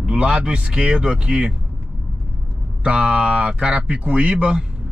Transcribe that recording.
Do lado esquerdo aqui tá Carapicuíba.